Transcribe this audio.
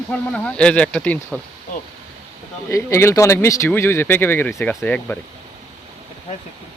ফল মনে হয়। এই যে একটা তিন ফল। এগুলো তো অনেক মিষ্টি, ওই যে পেকে পেকে রয়েছে গাছে একবারে।